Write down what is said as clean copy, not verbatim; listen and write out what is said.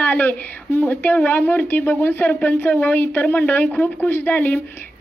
आले. तेव्हा मूर्ती बघून सरपंच व इतर मंडळी खूप खुश झाली.